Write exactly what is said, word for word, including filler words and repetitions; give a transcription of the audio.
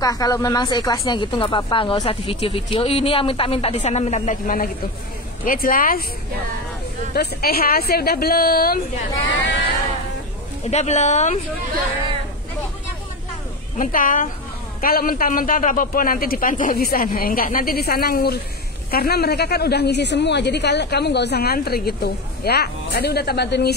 Kalau memang seikhlasnya gitu nggak apa-apa, nggak usah di video-video. Ini yang minta-minta di sana, minta-minta gimana gitu. Ya jelas. Terus E H A C udah belum? Udah. Udah belum? Mental. Kalau mental-mental rapopo nanti dipancal di sana. Enggak, nanti di sana ngur. Karena mereka kan udah ngisi semua, jadi kalau kamu nggak usah ngantri gitu. Ya, tadi udah tak bantuin ngisi.